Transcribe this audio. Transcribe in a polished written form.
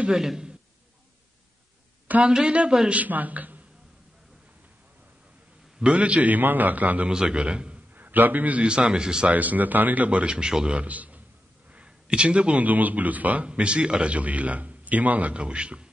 Bölüm. Tanrı'yla barışmak. Böylece imanla aklandığımıza göre Rabbimiz İsa Mesih sayesinde Tanrı'yla barışmış oluyoruz. İçinde bulunduğumuz bu lütfa Mesih aracılığıyla imanla kavuştuk.